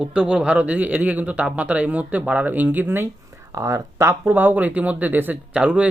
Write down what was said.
উত্তর পূর্ব ভারত এদিকে কিন্তু তাপমাত্রা এই মুহূর্তে বাড়ার ইঙ্গিত নেই। আর তাপপ্রবাহগুলো ইতিমধ্যে দেশে চালু রয়েছে।